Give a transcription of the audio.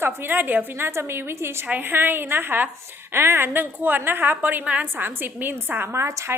กับฟีน่าเดี๋ยวฟีน่าจะมีวิธีใช้ให้นะคะ1ขวดนะคะ ปริมาณ 30 มิลสามารถใช้